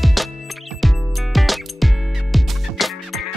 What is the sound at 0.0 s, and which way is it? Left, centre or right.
Music, centre.